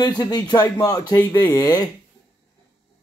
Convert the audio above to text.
Exclusively trademark TV here.